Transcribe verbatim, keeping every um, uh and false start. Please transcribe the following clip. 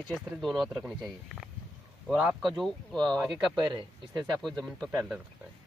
नीचे इस तरह दोनों हाथ रखने चाहिए और आपका जो आगे का पैर है इस तरह से आपको ज़मीन पर पैर रखना है।